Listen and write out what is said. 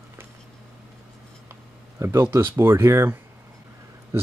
I built this board here. This